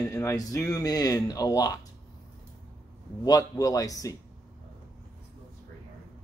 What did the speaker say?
And I zoom in a lot, what will I see?